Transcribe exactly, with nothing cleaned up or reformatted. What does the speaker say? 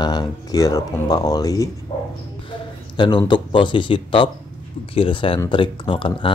Gear pompa oli. Dan untuk posisi top gear sentrik noken A.